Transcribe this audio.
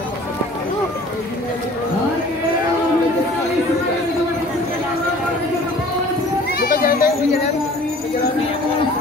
Buka jalan deh, buka jalan. Buka jalan.